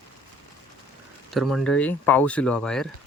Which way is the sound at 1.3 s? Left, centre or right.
Centre.